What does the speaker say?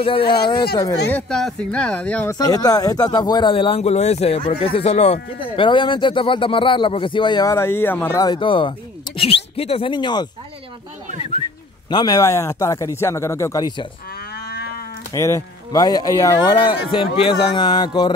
Se ha dejado esta, mire. Esta sin nada, digamos. Esta está fuera del ángulo ese, porque ese solo... Pero obviamente esta falta amarrarla, porque sí va a llevar ahí amarrada y todo. Quítense, niños. No me vayan a estar acariciando, que no quiero caricias. Mire, vaya, y ahora se empiezan a correr.